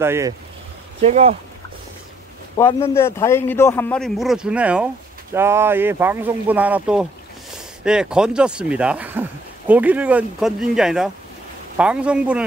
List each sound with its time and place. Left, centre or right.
0.0 s speech: centre
1.0 s speech: centre
2.5 s speech: centre